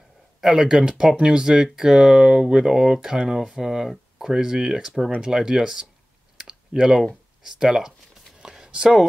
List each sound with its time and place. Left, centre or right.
0.4 s speech: centre
6.3 s clicking: centre
7.4 s speech: centre
8.4 s a sound: centre